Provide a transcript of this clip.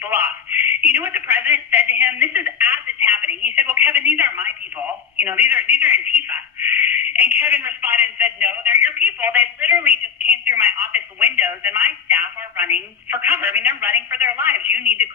Off. You know what the president said to him? This is as it's happening. He said, well, Kevin, these aren't my people. You know, these are Antifa. And Kevin responded and said, no, they're your people. They literally just came through my office windows, and my staff are running for cover. I mean, they're running for their lives. You need to